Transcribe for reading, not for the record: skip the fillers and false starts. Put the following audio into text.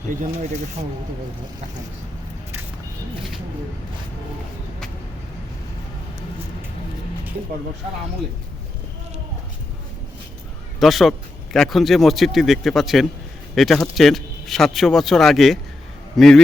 এই জন্য এটাকে সংরক্ষিত করে রাখা হয়েছে। বর্বরশার আমলে। দর্শক, এখন যে মসজিদটি দেখতে পাচ্ছেন এটা হচ্ছে 700 বছর আগে নির্মিত।